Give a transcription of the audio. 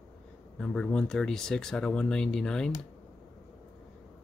Numbered 136 out of 199.